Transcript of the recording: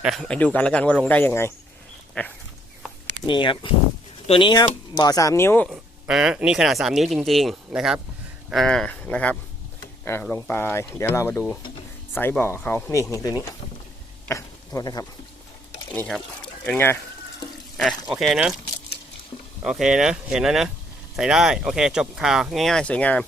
อ่ะไปดูกันแล้วกันว่าลงได้ยังไง อ่ะ นี่ครับ ตัวนี้ครับบ่อ3นิ้วนี่ขนาด3นิ้วจริง ๆนะครับ นะครับ ลงไปเดี๋ยวเรามาดูไซส์บ่อเขานี่นี่ตัวนี้ อ่ะโทษนะครับ นี่ครับเป็นไง อ่ะโอเคนะ โอเคนะเห็นแล้วนะใส่ได้โอเค จบข่าวง่ายๆ สวยงาม